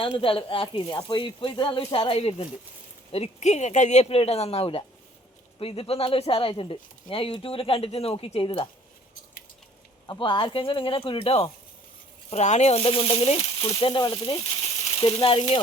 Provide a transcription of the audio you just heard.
ഞാൻ ഒന്ന് ആക്കീന്. അപ്പോൾ ഇപ്പോൾ ഇത് നല്ല ഉഷാറായി വരുന്നുണ്ട്. ഒരിക്കലും കരിവേപ്പില ഇടാൻ നന്നാവില്ല. അപ്പോൾ ഇതിപ്പോൾ നല്ല ഉഷാറായിട്ടുണ്ട്. ഞാൻ യൂട്യൂബിൽ കണ്ടിട്ട് നോക്കി ചെയ്തതാ. അപ്പോൾ ആർക്കെങ്കിലും ഇങ്ങനെ കുരുടോ പ്രാണിയോ എന്തെങ്കിലും ഉണ്ടെങ്കിൽ കുളിച്ചേന്റെ വെള്ളത്തിൽ ചെറുനാരങ്ങയോ.